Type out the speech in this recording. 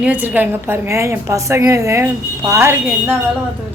வச்சுருக்காங்க பாருங்கள். என் பசங்க பாருங்க என்ன வேலை பார்த்து.